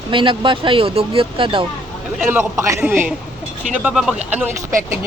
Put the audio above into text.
May nagbash sa'yo, dugyot ka daw. Eh, wala naman akong pakialam eh. Sino ba anong expected niyo?